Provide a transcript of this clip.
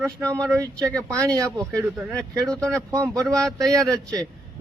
પ્રશ્ન અમારો એ જ છે કે પાણી આપો ખેડૂતોને. અને ખેડૂતોને ફોર્મ ભરવા તૈયાર જ છે.